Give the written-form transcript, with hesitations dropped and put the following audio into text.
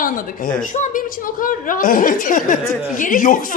Anladık. Evet. Şu an benim için o kadar rahat ki. Gereksiz. Yoksa.